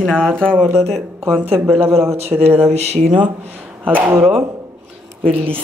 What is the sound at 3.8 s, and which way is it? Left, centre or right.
Speech, right.